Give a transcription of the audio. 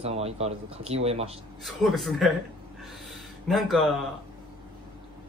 さんは相変わらず書き終えました。そうですね。なんか。